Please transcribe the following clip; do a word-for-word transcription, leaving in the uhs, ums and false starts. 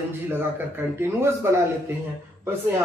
लगाकर कंटिन्यूअस बना लेते हैं। वैसे यहाँ।